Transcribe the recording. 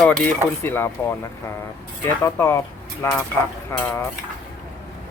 สวัสดีคุณศิลาพรนะครับเกตตอบลาพักครับ